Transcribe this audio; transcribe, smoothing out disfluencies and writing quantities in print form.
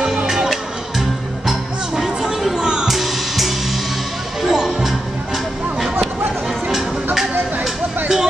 是欲怎样啊？我。